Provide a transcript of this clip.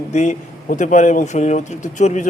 বৃদ্ধি হতে পারে এবং শরীরে অতিরিক্ত চর্বি।